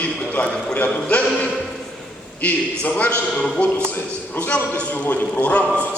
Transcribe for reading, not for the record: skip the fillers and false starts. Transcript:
Питання в порядок денний і завершити роботу сесії. Розглянути сьогодні програму.